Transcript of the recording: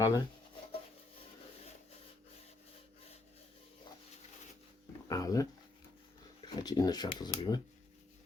Ale czekajcie, inne światło zrobimy.